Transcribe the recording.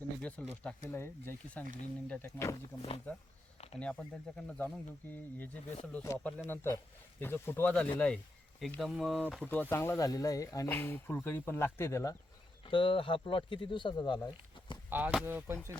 त्यांनी basal dose टाकलेला आहे जय किसान green India technology कंपनीचा आणि आपण त्यांच्याकडनं जाणून घेऊ की हे जे बेसल डोस वापरल्यानंतर हे जो फुटवा झालेला आहे, एकदम फुटवा चांगला झालेला आहे आणि फुलकळी पण लागते त्याला. तर हा प्लॉट किती दिवसाचा झाला आहे? आज 25.